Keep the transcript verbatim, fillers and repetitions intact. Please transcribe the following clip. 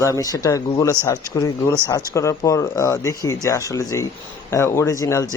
আমি সেটা গুগলে সার্চ করি। গুগলে সার্চ করার পর দেখি যে আসলে যেই অরিজিনাল।